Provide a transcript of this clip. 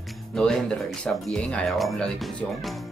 No dejen de revisar bien allá abajo en la descripción.